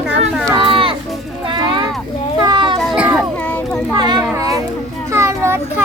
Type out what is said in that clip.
น้ำมัน น้ำค่าข้าวค่าอาหารค่ารถค่า